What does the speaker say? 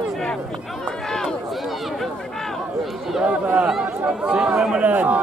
Over. Sit Wimbledon.